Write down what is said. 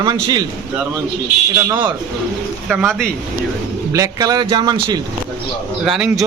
German shield. German shield. এটা নর, এটা মাদি। ব্ল্যাক কালারের German shield, running.